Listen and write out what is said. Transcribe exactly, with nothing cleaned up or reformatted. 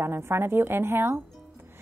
Down in front of you, inhale.